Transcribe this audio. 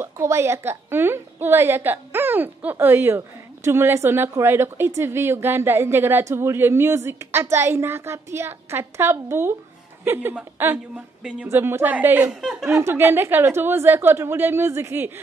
Kubayaka, kubayaka, oyo tumulese olunaku lwaliro ku ETV Uganda. Njagala tubuulire music ate ayina akapya katabu. Binyuma, binyuma, binyuma. Nze mutaddeyo. Tugende kalo tubuuzeeko, tubuulire music.